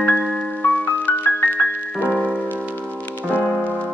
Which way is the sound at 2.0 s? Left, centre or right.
Centre.